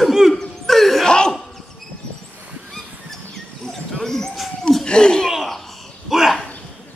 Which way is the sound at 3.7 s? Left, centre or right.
Centre.